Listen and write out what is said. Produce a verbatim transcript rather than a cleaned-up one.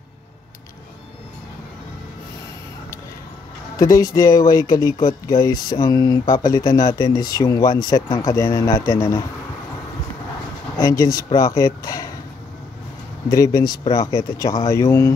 Today's D I Y kalikot guys, ang papalitan natin is yung one set ng kadena natin, ano? Engine sprocket, driven sprocket, at saka yung